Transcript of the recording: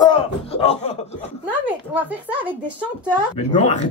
Non mais on va faire ça avec des chanteurs. Mais non, arrête.